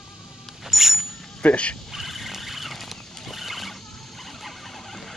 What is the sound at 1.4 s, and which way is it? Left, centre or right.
Speech, left.